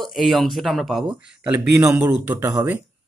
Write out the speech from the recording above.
এই অংশটা আমরা পাবো। তাহলে বি নম্বর উত্তরটা হবে।